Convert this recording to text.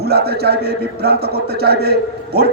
ভুলাতে চাইবে, বিভ্রান্ত করতে চাইবে।